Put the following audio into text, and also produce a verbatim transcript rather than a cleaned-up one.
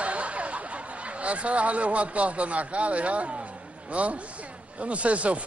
A senhora já levou uma torta na cara já? Não? Eu não sei se eu